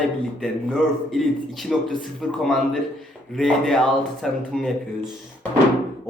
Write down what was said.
Birlikte Nerf Elite 2.0 Commander RD6 tanıtımını yapıyoruz.